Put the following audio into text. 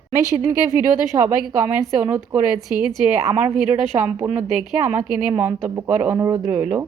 আমি সেদিনকে ভিডিওতে সবাইকে কমেন্টসে অনুরোধ করেছি যে আমার ভিডিওটা সম্পূর্ণ দেখে আমাকে নিয়ে মন্তব্য করার অনুরোধ রইল।